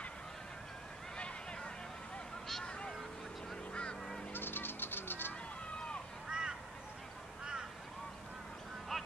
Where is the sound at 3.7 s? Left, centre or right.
Left.